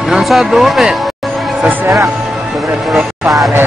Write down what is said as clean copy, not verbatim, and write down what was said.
Non so dove stasera potrebbero fare.